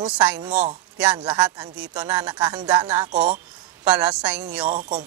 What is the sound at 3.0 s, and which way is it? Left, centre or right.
Speech, right.